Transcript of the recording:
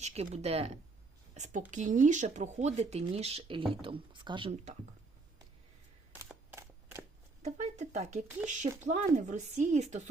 Буде спокійніше проходити, ніж літом, скажімо так. Давайте так, які ще плани в Росії стосовно